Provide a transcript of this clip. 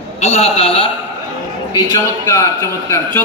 আল্লাহ তাআলা এই চমৎকার চমৎকার।